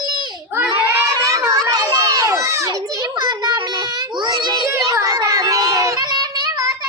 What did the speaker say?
ఉండలేమే ఓ తల్లి. ఊరు విడిచి పోతామే. ఊరు విడిచి పోతామే. ఉండలేమే ఓ.